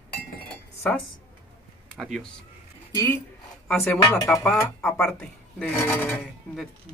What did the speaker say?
Sas. Adiós. Y hacemos la tapa aparte de.